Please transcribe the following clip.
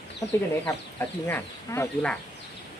มันเป็นยังไงครับทีมงาน9 ตุลา